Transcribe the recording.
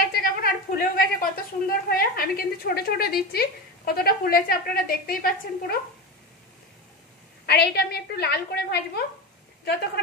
কেমন আর ফুলেও গেছে কত সুন্দর হয়ে। আমি কিন্তু ছোট ছোট দিচ্ছি, কতটা ফুলেছে আপনারা দেখতেই পাচ্ছেন পুরো। আর এইটা আমি একটু লাল করে ভাজবো যতক্ষণ।